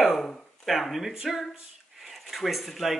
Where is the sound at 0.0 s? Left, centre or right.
Centre.